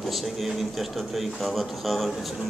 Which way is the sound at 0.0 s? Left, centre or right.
Centre.